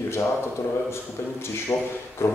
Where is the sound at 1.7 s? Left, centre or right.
Left.